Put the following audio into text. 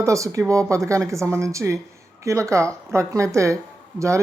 సుఖీభవ పథకానికి సంబంధించి కీలక ప్రకటన అయితే జారీ.